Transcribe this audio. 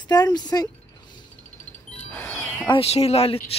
İster misin? Ay Şeyla.